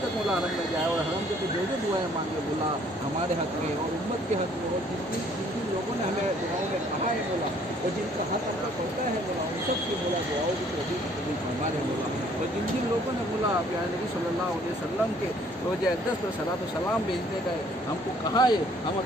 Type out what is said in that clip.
तक मौला हरम में जाए और हरम के जो जो दुआएं मांगे मौला हमारे हक में और उम्मत के हक में, और जिन जिन जिन जिन लोगों ने हमें दुआओं में कहा है मौला और जिनका हक अपना पड़ता है मौला, उन सब की मौला दुआओं को कबूल फरमा ले मौला। और जिन जिन लोगों ने मौला प्यारे नबी सल्लल्लाहु अलैहि वसल्लम के रोज़े अक़दस पर सलात सलाम भेजने का हमको कहा है, हम।